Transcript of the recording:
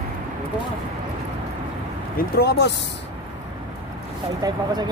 Intro ka, boss. Excited pa ako sa.